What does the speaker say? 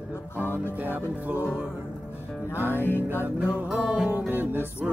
Upon the cabin floor, and I ain't got no home in this world.